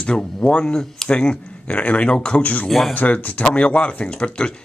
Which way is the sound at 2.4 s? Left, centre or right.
Left.